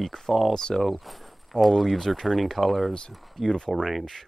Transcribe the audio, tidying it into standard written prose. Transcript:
Peak fall, so all the leaves are turning colors. Beautiful range.